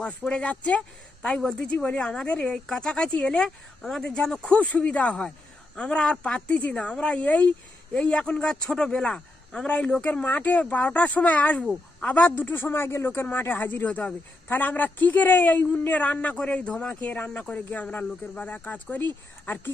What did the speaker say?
পড়ে যাচ্ছে। তাই বলতেছি, বলি আমাদের এই কাছাকাছি এলে আমাদের যেন খুব সুবিধা হয়। আমরা আর পারতেছি না। আমরা এই এখনকার ছোটোবেলা আমরা এই লোকের মাঠে 12টার সময় আসবো, আবার 2টোর সময় গিয়ে লোকের মাঠে হাজির হতে হবে। তাহলে আমরা কী করে এই উন্নে রান্না করে, এই ধোঁয়া খেয়ে রান্না করে গিয়ে আমরা লোকের বাদায় কাজ করি আর কি।